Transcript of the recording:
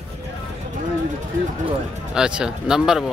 अच्छा, नंबर बोल।